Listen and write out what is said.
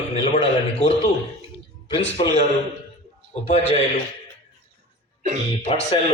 నిలబడాలని కోరుతూ ప్రిన్సిపల్ గారు, ఉపాధ్యాయులు ఈ పాఠశాలలో.